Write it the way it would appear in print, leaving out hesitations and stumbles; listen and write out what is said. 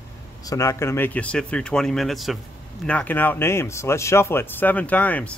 So not going to make you sit through 20 minutes of knocking out names. So let's shuffle it 7 times.